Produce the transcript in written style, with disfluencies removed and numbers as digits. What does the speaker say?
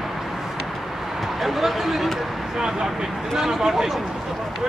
Ben bırak demedim. Sen abi arkaya git. Sen abi arkaya git.